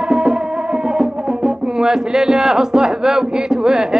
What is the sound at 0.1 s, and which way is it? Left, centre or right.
Music, right.